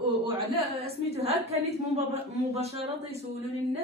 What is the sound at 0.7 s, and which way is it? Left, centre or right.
A woman's voice, centre.